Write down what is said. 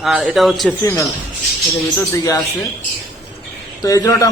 আর এটা হচ্ছে ফিমেল, এটা ভিতর দিকে আছে। তো এই জোড়াটা।